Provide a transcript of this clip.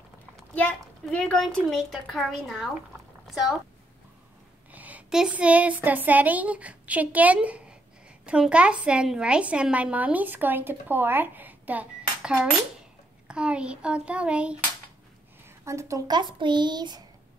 Yeah, we're going to make the curry now. So this is the setting: chicken, tonkatsu, and rice, and my mommy's going to pour the curry on the way. On the tonkatsu, please.